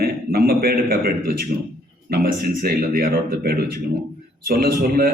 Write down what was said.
நம்ம pad paper எடுத்து வச்சுக்கணும். நம்ம சென்சைலேருந்து யாரோ ஒருத்தர் பேடு வச்சுக்கணும். சொல்ல சொல்ல.